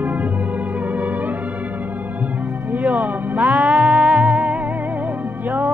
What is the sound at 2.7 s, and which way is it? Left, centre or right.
Music, right.